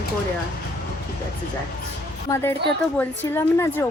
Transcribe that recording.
করে আয়। ঠিক আছে, যাচ্ছি। তোমাদেরকে তো বলছিলাম না যে।